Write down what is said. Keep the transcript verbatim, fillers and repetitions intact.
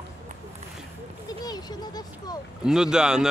Да не, еще надо стол. Ну да.